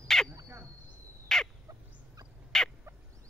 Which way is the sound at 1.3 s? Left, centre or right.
Centre.